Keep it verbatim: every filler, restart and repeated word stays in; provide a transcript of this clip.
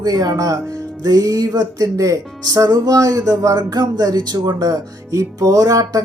യാണ് ദൈവത്തിന്റെ സർവായുധ വർഗം ധരിച്ചുകൊണ്ട് ഈ പോരാട്ടം.